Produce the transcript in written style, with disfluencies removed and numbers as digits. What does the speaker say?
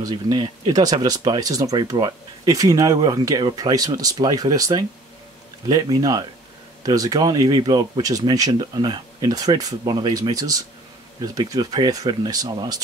Was even there. It does have a display, it's just not very bright. If you know where I can get a replacement display for this thing, let me know. There's a guy on EEVblog which has mentioned in the thread for one of these meters. There's a big repair thread on this. Oh, that's